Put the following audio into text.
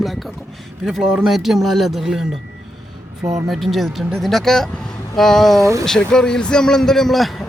Black ആക്കും. പിന്നെ floor mat നമ്മൾ ആ ലെതറിൽ കണ്ടോ, ഫ്ലോർ മാറ്റും ചെയ്തിട്ടുണ്ട്. ഇതിന്റെയൊക്കെ ശരിക്കും റീൽസ് നമ്മളെന്തായാലും നമ്മളെ